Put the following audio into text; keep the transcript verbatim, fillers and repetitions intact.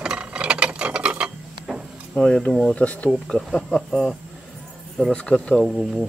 А, я думал, это стопка. Ха-ха-ха. Раскатал губу.